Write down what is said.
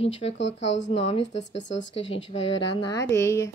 A gente vai colocar os nomes das pessoas que a gente vai orar na areia.